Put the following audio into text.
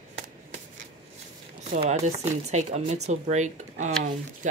So I just seen take a mental break. You